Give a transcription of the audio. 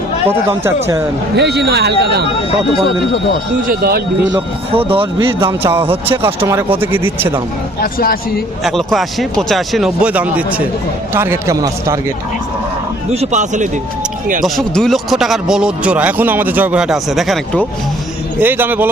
কত দাম চাচ্ছেন? বেশি নয়, হালকা দাম। কত বললেন? 210। 2 লক্ষ 10-20 দাম চাওয়া হচ্ছে। কাস্টমারে কত কি দিচ্ছে দাম? 180। 1 লক্ষ 80, 85, 90 দাম দিচ্ছে। টার্গেট কেমন আছে টার্গেট? 205 হলে দিন। দর্শক, 2 লক্ষ টাকার বলদ জোড়া এখনো আমাদের জয়পুরহাটে আছে। দেখেন একটু, এই দামে বলদ।